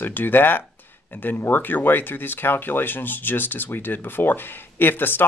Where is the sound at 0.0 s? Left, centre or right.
Left.